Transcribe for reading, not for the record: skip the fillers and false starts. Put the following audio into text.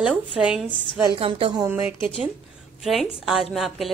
Hello friends, welcome to homemade kitchen. Friends, आज मैं आपके लिए